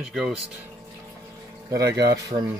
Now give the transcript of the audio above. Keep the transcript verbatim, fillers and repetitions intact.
Ghost that I got from